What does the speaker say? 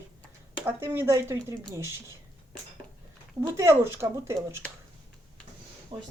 А ти мені дай той дрібніший. Бутилочка, бутилочка. Ось.